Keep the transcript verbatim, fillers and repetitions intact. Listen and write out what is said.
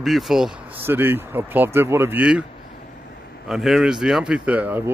Beautiful city of Plovdiv, what a view. And here is the amphitheatre.